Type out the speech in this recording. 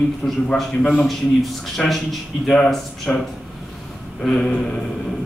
Którzy właśnie będą chcieli wskrzesić ideę sprzed